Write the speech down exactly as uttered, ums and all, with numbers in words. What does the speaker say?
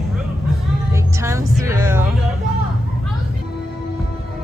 Eight times through.